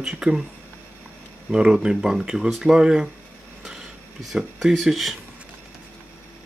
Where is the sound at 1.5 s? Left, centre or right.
Centre.